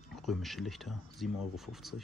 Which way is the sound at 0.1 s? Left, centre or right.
Centre.